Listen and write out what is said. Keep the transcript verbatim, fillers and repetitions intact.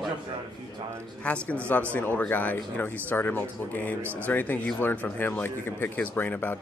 Haskins is obviously an older guy. You know, he started multiple games. Is there anything you've learned from him, like you can pick his brain about?